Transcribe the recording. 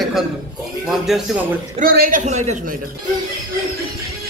ଦେଖନ୍ତୁ ମଧ୍ୟସ୍ଥି ମଙ୍ଗୁଳି। ରୁହ, ଏଇଟା ଶୁଣ, ଏଇଟା ଶୁଣ, ଏଇଟା ଶୁଣ।